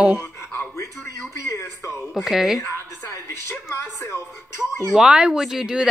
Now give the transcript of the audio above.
I went to the UPS store. Okay. And I decided to ship myself to you. Why would you do